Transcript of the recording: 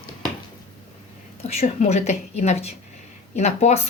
Так що можете і навіть і на Пасху.